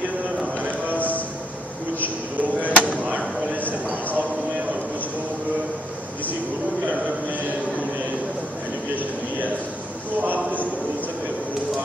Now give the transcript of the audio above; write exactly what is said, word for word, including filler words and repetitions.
अंदर हमारे पास कुछ लोग हैं जो आर्ट कॉलेज से पास आउट हुए हैं और कुछ लोग किसी गुरु के अंडर में उन्होंने एजुकेशन ली है, तो आप उसको बोल सकते हो।